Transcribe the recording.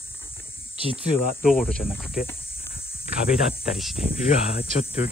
実は道路じゃなくて壁だったりして、うわー、ちょっと。